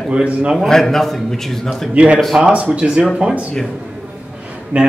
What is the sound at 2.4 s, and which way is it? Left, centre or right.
Speech, right.